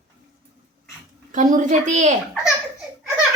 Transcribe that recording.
ಕಣ್ಣುರಿತೈತಿ.